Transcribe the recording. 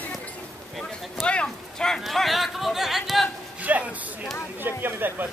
Play him. Turn, turn. Come on, end him. Jack, you got me back, bud.